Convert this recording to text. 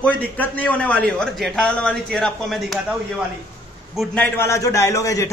कोई दिक्कत नहीं होने वाली है। और जेठालाल वाली चेयर आपको मैं दिखाता हूँ, ये वाली गुड नाइट वाला जो डायलॉग है।